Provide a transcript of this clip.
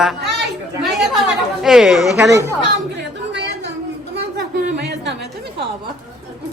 এখানে। তুমি খাওয়াবা।